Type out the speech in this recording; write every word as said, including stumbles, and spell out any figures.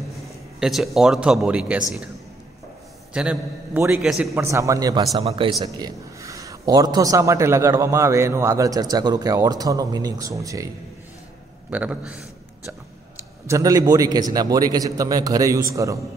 એ છે ઓર્થોબોરિક એસિડ, જેને boric acid પણ સામાન્ય ભાષામાં કહી શકીએ. ઓર્થો શા માટે લગાડવામાં આવે એનું આગળ ચર્ચા કરું કે આ ઓર્થોનો મિનિંગ શું છે એ, બરાબર? ચાલો, generally boric acid, આ બોરિક એસિડ તમે ઘરે યુઝ કરો.